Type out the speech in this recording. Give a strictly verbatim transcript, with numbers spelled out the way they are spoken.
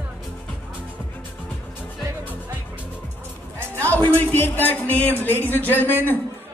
And now we will take that name, ladies and gentlemen.